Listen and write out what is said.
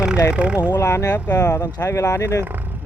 มันใหญ่โตมโหฬารนะครับ ก็ต้องใช้เวลานิดนึง